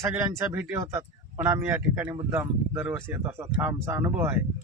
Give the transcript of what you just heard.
सगळ्यांच्या भेटी होतात, पण आम्ही या ठिकाणी मुद्दाम दरवर्षी येत असतो. हा आमचा अनुभव आहे.